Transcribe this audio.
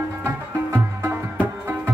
(no speech)